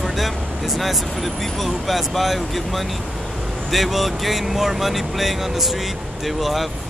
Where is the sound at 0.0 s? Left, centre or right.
Centre.